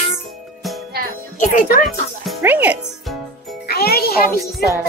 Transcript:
It's adorable. Bring it. I already have a unicorn.